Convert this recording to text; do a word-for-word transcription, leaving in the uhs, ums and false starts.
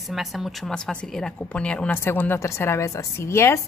Se me hace mucho más fácil ir a cuponear una segunda o tercera vez a C V S.